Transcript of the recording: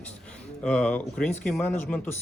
Український менеджмент.